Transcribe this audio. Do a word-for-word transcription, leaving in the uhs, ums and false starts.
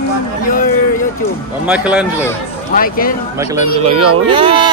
Your YouTube. Uh, Michelangelo. Michael? Michelangelo, yo. Yeah.